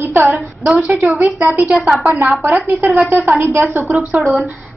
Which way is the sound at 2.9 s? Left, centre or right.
Right.